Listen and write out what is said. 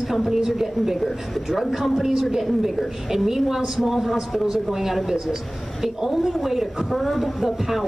Companies are getting bigger. The drug companies are getting bigger. And meanwhile, small hospitals are going out of business. The only way to curb the power